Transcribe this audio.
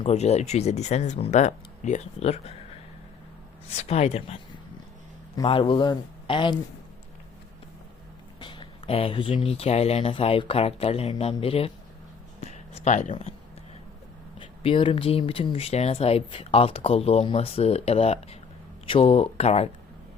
Korucular 3'ü izlediyseniz bunu da biliyorsunuzdur. Spider-Man. Marvel'ın en hüzünlü hikayelerine sahip karakterlerinden biri Spider-Man. Bir örümceğin bütün güçlerine sahip altı kollu olması ya da çoğu karakter.